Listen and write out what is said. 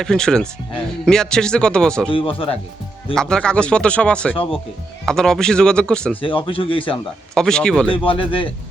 Life insurance মেয়াদ শেষ হয়েছে কত বছর? 2 বছর আগে। আপনার কাগজপত্র সব আছে? সব ওকে। আপনার অফিসে যোগাযোগ করছেন? সে অফিসে গিয়েছি আমরা। অফিস কি বলে? বলে যে।